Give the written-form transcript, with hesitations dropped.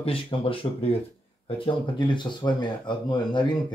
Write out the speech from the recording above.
Подписчикам большой привет. Хотел поделиться с вами одной новинкой.